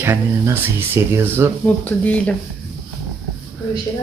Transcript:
Kendini nasıl hissediyorsun? Mutlu değilim.